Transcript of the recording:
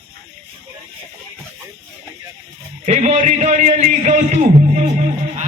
ಈ ಬಾರಿ ದಾಳಿಯಲ್ಲಿ ಗೌತು.